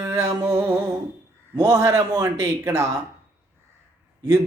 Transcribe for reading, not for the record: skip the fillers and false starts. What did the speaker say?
మోహరము అంటే ఇక్కడ.